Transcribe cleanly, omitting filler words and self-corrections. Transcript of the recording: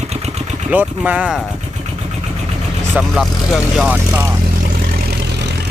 รถมา สำหรับเครื่องหยอดก็